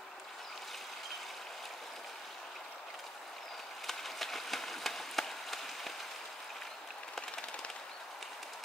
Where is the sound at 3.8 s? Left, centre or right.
Centre.